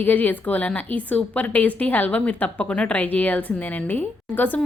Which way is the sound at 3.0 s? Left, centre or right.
Left.